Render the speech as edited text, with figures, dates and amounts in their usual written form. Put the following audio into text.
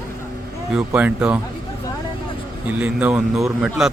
View point. ಇಲ್ಲಿಂದ ಒಂದು 100 ಮೆಟ್ಲು.